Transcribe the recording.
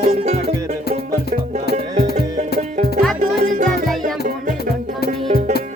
থাকে রে তোমার সন্ধানে। আগুন জ্বালাইয়া মনে লণ্ঠনে।